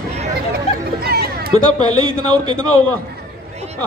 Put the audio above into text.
बेटा पहले ही इतना और कितना होगा।